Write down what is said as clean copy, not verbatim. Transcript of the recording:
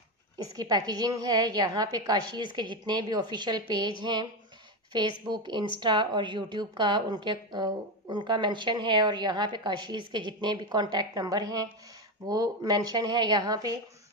इसकी पैकेजिंग है। यहाँ पे काशीज़ के जितने भी ऑफिशियल पेज हैं, फेसबुक, इंस्टा और यूट्यूब का उनका मेंशन है और यहाँ पे काशीज़ के जितने भी कॉन्टैक्ट नंबर हैं वो मेंशन है यहाँ पे।